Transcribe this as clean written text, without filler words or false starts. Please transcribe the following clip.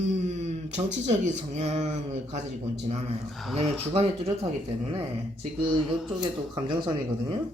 정치적인 성향을 가지고 있진 않아요. 왜냐면 주관이 뚜렷하기 때문에 지금 이쪽에도 감정선이거든요.